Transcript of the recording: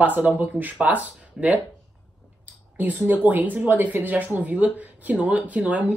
Passa a dar um pouquinho de espaço, né? Isso em decorrência de uma defesa de Aston Villa que não é muito.